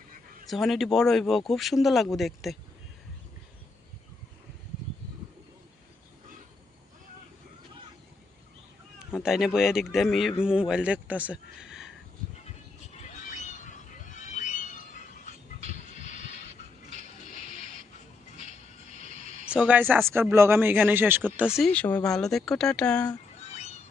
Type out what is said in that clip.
যখন এটি বড় হইব খুব সুন্দর লাগবো দেখতে। তাই না বইয়ের দিক দিয়ে মোবাইল দেখতেছে। সো গাইস, আজকের ব্লগ আমি এখানে শেষ করতেছি। সবাই ভালো থেকো, টাটা।